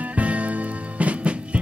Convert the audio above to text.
(no speech)